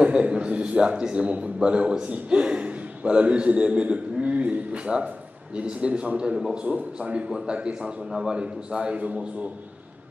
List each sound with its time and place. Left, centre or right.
0.0 s a man's voice: right
6.3 s a man's voice: centre
6.6 s a man's voice: right